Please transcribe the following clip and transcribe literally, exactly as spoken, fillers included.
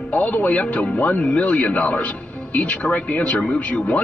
All the way up to one million dollars. Each correct answer moves you one.